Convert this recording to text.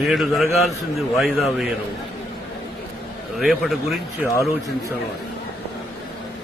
నేడు జరగాల్సింది వాయిదా వేయను, రేపటి గురించి ఆలోచించను అని.